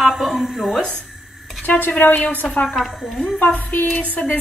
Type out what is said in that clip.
Apă în plus. Ceea ce vreau eu să fac acum va fi să